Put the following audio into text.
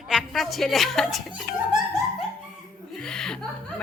একটা ছেলে আছে।